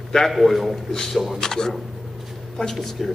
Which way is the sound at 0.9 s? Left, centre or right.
Centre.